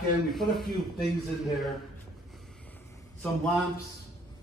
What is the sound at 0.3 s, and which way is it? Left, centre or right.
Speech, centre.